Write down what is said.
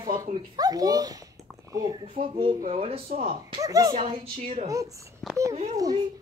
Foto como é que ficou. Pô, por favor, olha só. Pra ver se ela retira. Eu, hein?